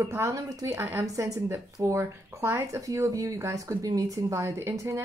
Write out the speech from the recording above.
For pile number 3, I am sensing that for quite a few of you, you guys could be meeting via the internet.